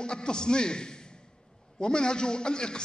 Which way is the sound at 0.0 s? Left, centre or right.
Left.